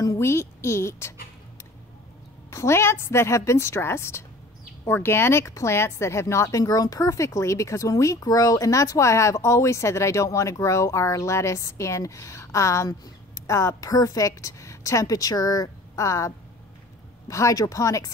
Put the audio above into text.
We eat plants that have been stressed, organic plants that have not been grown perfectly, because when we grow, and that's why I've always said that I don't want to grow our lettuce in perfect temperature hydroponic.